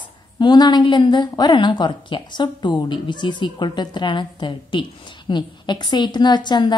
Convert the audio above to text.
മൂന്നാണെങ്കിൽ എന്ത്? ഒരെണ്ണം കുറയ്ക്കുക. So 2d which is equal to എത്രയാണ്? 30. ഇനി എക്സ് 8 എന്ന് വെച്ചാൽ എന്താ?